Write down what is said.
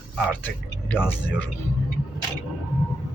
Artık gazlıyorum.